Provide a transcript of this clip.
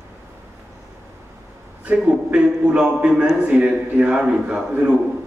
စိတ်ကိုပူလောင်ပင်ပန်းစေတဲ့တရားတွေကဦးဇင်းတို့